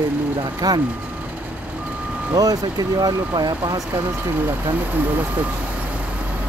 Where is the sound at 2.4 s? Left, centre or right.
Right.